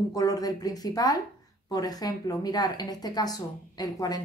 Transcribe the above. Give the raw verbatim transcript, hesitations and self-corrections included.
Un color del principal, por ejemplo, mirar, en este caso el cuarenta.